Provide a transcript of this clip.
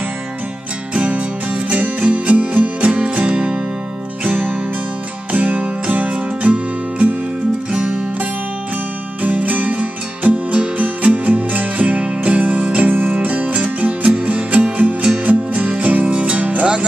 I